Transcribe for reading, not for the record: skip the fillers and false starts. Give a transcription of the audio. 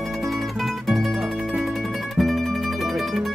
(no speech)